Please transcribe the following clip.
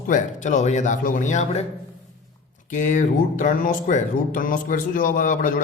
Square. ચલો, હવે અહીંયા દાખલો ગણીએ આપણે કે રૂટ ત્રણનો સ્ક્વેર, રૂટ ત્રણનો સ્ક્વેર શું જવાબ આવે આપણા જોડે?